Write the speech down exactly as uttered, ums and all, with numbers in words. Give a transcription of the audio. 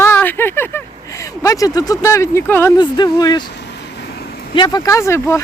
А, бачите, тут навіть нікого не здивуєш. Я показую, бо.